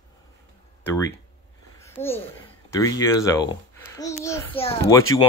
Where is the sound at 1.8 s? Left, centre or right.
Centre.